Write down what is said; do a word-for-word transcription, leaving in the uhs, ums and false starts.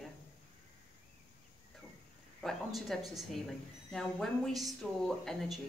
Yeah. Cool. Right, on to Debs's healing. Now, when we store energy